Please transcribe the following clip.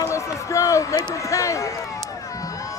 Let's go. Make them pay.